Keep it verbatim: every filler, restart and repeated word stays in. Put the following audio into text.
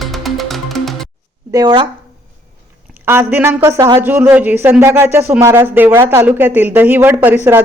देवळा. आज दिनांक सहा जून रोजी संध्याकाळच्या सुमारास देवळा तालुक्यातील दहिवड परिसरात.